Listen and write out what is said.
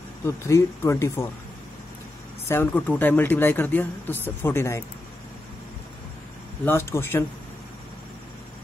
तो 3 24, 7 को 2 time multiply कर दिया तो 49। Last question.